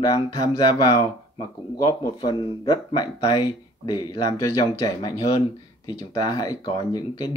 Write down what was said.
Đang tham gia vào mà cũng góp một phần rất mạnh tay để làm cho dòng chảy mạnh hơn, thì chúng ta hãy có những cái.